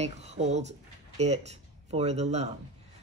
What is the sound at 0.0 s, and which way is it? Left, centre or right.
Speech, right.